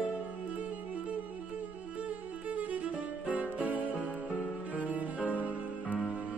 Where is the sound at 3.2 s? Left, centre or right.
Right.